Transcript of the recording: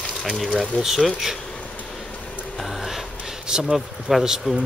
Tiny Rebel search. Some of Wetherspoon.